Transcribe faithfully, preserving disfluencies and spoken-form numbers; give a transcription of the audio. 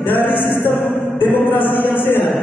Dari sistem demokrasi yang sehat.